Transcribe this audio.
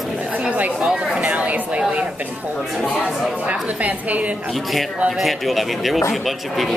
It seems like all the finales lately have been polar. Half the fans hate it. Half You can't do it. I mean, there will be a bunch of people.